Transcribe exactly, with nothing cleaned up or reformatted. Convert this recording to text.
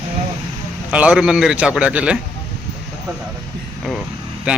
ಹಳವ್ರಿ ಬಂದಿರಿ ಚಾ ಕುಡಿಯಾಕ ಇಲ್ಲಿ. ಓ.